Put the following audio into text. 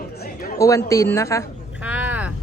โอวัลตินนะคะ ค่ะ